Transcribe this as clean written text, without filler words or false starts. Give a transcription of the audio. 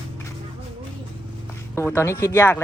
โอ้ ตอนนี้คิดยาก